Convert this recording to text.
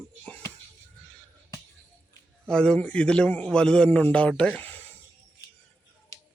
അതും ഇതിലും വലുത് തന്നെ ഉണ്ടാവട്ടെ.